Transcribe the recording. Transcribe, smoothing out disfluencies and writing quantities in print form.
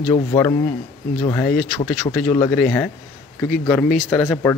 जो वर्म जो है ये छोटे छोटे जो लग रहे हैं, क्योंकि गर्मी इस तरह से पड़।